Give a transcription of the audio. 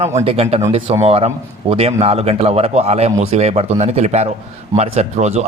1 గంట నుండి సోమవారం ఉదయం 4 గంటల వరకు ఆలయం మూసివేయబడుతుందని తెలిపారు. మరుసటి రోజు.